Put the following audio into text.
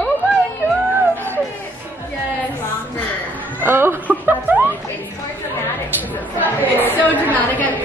Oh my gosh! Yes. Longer. Oh. It's more dramatic. It's so dramatic.